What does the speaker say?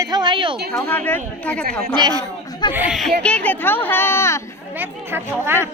Thao ha yo. Thao ha be, tha khe thao kha. Cake de thao ha. Be tha thao ha.